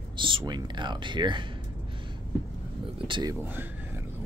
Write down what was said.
Swing out here. Move the table out of the